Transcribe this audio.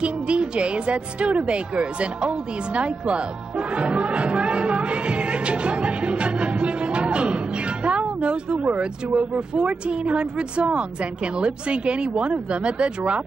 King DJs at Studebakers, an oldies nightclub. Powell knows the words to over 1,400 songs and can lip-sync any one of them at the drop